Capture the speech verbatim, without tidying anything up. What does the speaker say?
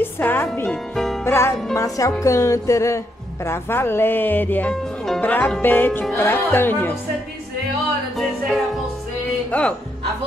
Sabe? Pra Márcia Alcântara, pra Valéria, pra Beth, pra Tânia. Pra você dizer, olha, desenha você. Oh. A